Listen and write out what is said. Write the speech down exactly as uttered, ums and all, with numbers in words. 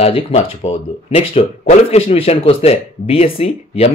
Logic మర్చిపోవద్దు. Next qualification విషయానికి వస్తే బీఎస్సీ.